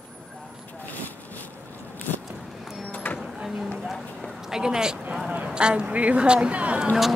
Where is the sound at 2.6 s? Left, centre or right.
Centre.